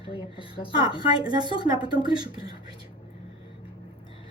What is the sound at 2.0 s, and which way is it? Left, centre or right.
Speech, centre.